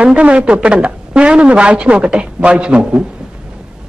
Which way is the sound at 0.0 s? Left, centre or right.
Centre.